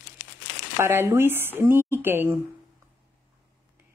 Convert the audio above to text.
Para Luis Niken.